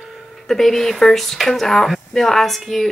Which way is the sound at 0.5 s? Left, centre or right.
Centre.